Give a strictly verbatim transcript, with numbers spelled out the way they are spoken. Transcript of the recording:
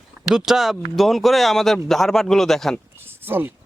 দুধটা দহন করে আমাদের ধারবাটগুলো দেখান। চল।